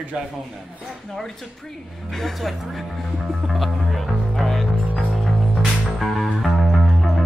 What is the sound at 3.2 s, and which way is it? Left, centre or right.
Music, centre.